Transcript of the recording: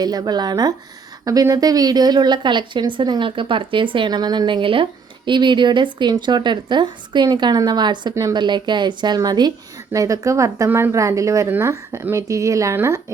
Available ആണ്. അപ്പോൾ ഇന്നത്തെ വീഡിയോയിലുള്ള കളക്ഷൻസ് നിങ്ങൾക്ക് പർച്ചേസ് ചെയ്യണമെന്നുണ്ടെങ്കിൽ ഈ വീഡിയോയുടെ സ്ക്രീൻഷോട്ട് എടുത്ത് സ്ക്രീനിൽ കാണുന്ന വാട്സപ്പ് നമ്പറിലേക്ക് അയച്ചാൽ മതി. ഇതൊക്കെ വർദ്ധമാൻ ബ്രാൻഡിൽ വരുന്ന മെറ്റീരിയലാണ്.